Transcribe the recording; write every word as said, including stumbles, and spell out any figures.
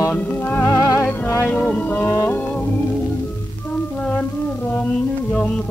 อนคล้ายใครอุ้มสอง ฉันเพลินที่รมนิยม